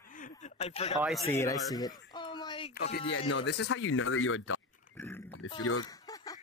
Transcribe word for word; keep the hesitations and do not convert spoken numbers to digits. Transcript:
I forgot. Oh, I see it. I see it. Oh my god. Okay, yeah, no, this is how you know that you're a dog. If you're.